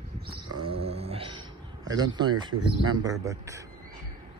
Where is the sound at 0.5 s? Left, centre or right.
Centre.